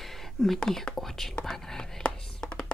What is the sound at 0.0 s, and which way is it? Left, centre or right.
Whispering, centre.